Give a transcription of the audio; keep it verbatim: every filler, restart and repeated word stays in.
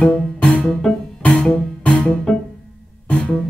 (no speech)